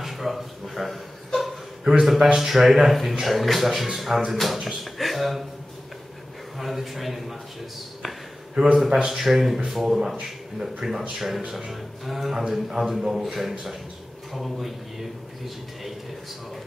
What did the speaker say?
Ashcroft. Okay. Who is the best trainer in training sessions and in matches? How are the training matches? Who has the best training before the match, in the pre-match training session? And in normal training sessions? Probably you, because you take it sort of.